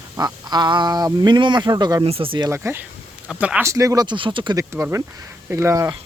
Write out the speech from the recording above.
Minimum 18টা garments আছে এই এলাকায়। আপনার আসলে এগুলো সচক্ষে দেখতে পারবেন। এগুলা।